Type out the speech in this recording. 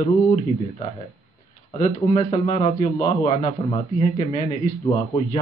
ज़रूर ही देता है। हज़रत उम्म सलमा रज़ी अल्लाह अन्हा फरमाती हैं कि मैंने इस दुआ को।